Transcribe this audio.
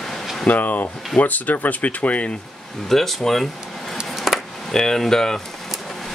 Now, what's the difference between this one and